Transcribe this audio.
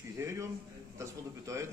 Helium. Das würde bedeuten,